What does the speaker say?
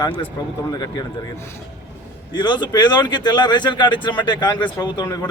కాంగ్రెస్ ప్రభుత్వంలో కట్టించడం జరిగింది. ఈరోజు పేదోనికి తెల్ల రేషన్ కార్డు ఇచ్చినామంటే కాంగ్రెస్ ప్రభుత్వంలో ఇవ్వడం.